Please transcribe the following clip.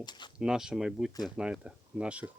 Наше майбутнє, знаєте, в наших.